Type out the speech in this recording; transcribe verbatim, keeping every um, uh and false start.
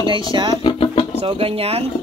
Siya. So ganyan.